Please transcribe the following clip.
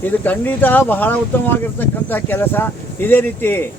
ಇದು ಖಂಡಿತ ಬಹಳ ಉತ್ತಮವಾಗಿರ್ತಕ್ಕಂಥ ಕೆಲಸ. ಇದೇ ರೀತಿ.